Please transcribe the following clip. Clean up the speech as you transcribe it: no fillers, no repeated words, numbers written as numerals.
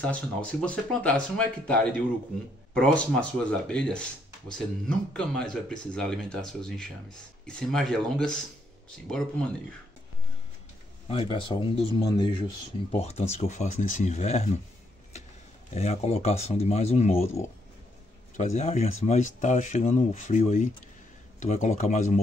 Sensacional. Se você plantasse um hectare de urucum próximo às suas abelhas, você nunca mais vai precisar alimentar seus enxames. E sem mais delongas, simbora pro manejo. Aí, pessoal, um dos manejos importantes que eu faço nesse inverno é a colocação de mais um módulo. Você vai dizer, ah, gente, mas tá chegando o frio aí, tu vai colocar mais um módulo.